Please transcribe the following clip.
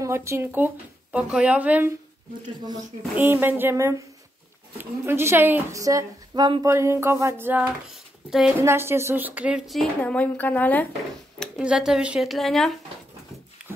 Odcinku pokojowym i będziemy. Dzisiaj chcę Wam podziękować za te 11 subskrypcji na moim kanale, za te wyświetlenia.